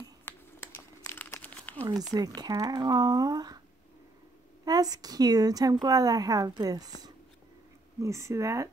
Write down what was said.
Or is it cat? Aw, that's cute. I'm glad I have this. You see that?